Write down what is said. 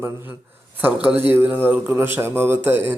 Pension, സർക്കാർ ജീവനക്കാർക്കുള്ള ക്ഷാമബത്ത.